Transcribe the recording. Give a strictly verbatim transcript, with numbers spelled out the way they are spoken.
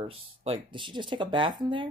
Like, did she just take a bath in there?